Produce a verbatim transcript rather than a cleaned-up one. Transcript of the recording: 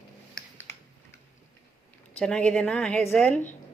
ಚೆನ್ನಾಗಿದೆನಾ Hazel?